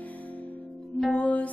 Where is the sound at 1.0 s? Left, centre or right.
Left.